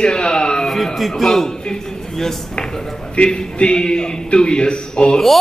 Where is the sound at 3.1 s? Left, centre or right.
Left.